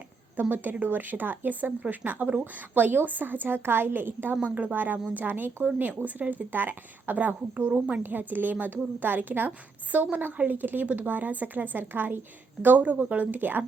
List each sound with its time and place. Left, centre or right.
0.5 s a woman's voice: right